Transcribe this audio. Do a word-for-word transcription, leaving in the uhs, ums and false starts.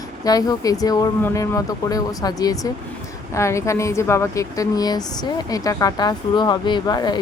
যাই হোক, এই যে ওর মনের মতো করে ও সাজিয়েছে। আর এখানে এই যে বাবা কেকটা নিয়ে এসছে, এটা কাটা শুরু হবে এবার।